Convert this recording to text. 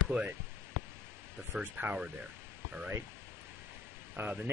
put the first power there. All right. The